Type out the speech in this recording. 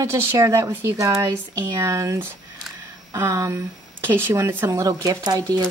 I just share that with you guys, and in case you wanted some little gift ideas.